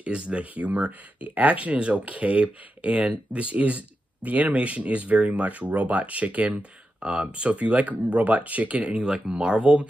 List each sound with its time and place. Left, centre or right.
0.0 s speech: right
7.0 s speech: right
8.8 s speech: right